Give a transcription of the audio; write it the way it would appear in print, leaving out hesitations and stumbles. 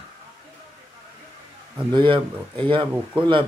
Cuando ella buscó la